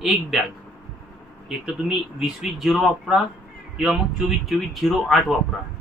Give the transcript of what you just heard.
एक बॅग, एक तर तुम्ही 20-20-0 वापरा किंवा मग 24-24-0-8 वापरा.